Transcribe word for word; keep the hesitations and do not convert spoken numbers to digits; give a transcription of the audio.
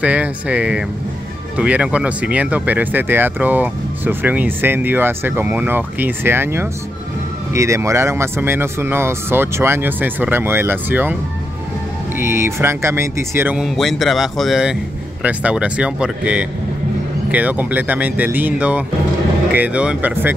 Ustedes eh, tuvieron conocimiento, pero este teatro sufrió un incendio hace como unos quince años y demoraron más o menos unos ocho años en su remodelación, y francamente hicieron un buen trabajo de restauración porque quedó completamente lindo, quedó en perfecto.